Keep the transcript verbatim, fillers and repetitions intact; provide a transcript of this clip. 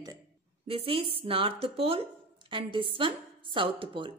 This is North Pole and this one South Pole.